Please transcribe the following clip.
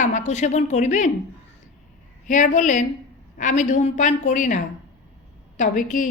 তামাকু সেবন করিবেন? হেয়ার বললেন, আমি ধূমপান করি না। তবে কি?